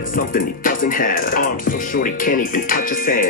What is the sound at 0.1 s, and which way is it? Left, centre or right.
Music, left.